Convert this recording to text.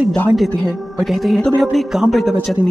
डांट देते हैं और कहते हैं तुम्हें अपने काम पर तवज्जो देनी।